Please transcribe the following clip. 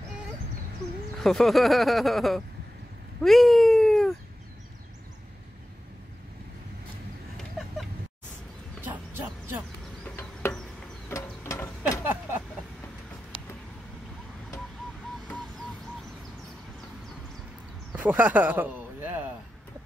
Whoa. Woo! Jump, jump, jump. Whoa. Oh, yeah.